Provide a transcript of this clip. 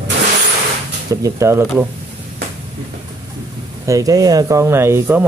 Chụp giật trợ lực luôn. Thì cái con này có.